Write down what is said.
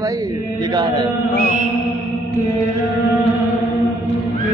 भाई ये गा रहा है।